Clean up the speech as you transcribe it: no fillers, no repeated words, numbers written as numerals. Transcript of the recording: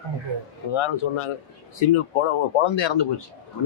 உதாரணம் சொன்னாங்க, சின்ன குழந்தை இறந்து போச்சு.